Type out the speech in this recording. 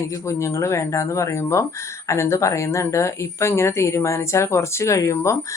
എനിക്ക് കുഞ്ഞുങ്ങൾ വേണ്ടാന്ന് പറയുമ്പം അനന്ത് പറയുന്നുണ്ട്, ഇപ്പം ഇങ്ങനെ തീരുമാനിച്ചാൽ കുറച്ച് കഴിയുമ്പം